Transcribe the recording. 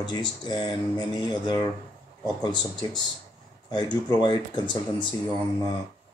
And many other occult subjects. I do provide consultancy on